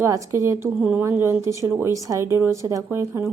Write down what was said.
তো আজকে যেহেতু হনুমান জয়ন্তী ছিল, ওই সাইডে রয়েছে দেখো এখানে।